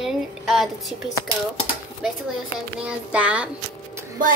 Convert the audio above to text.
The toothpaste go. Basically the same thing as that. But